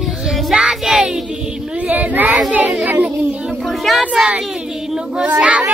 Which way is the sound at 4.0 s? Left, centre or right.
Centre.